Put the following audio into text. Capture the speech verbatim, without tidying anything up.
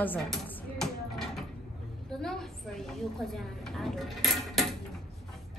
Doesn't. But not for you, because you're an adult.